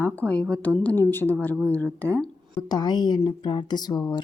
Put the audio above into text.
4:51 ನಿಮಿಷದವರೆಗೂ ಇರುತ್ತೆ. ತಾಯಿಯನ್ನು ಪ್ರಾರ್ಥಿಸುವವರು.